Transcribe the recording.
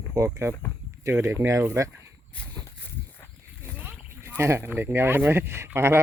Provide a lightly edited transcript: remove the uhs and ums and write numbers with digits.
พวกครับ เจอเด็กแนวอีกแล้ว เด็กแนวเห็นไหมมาแล้ว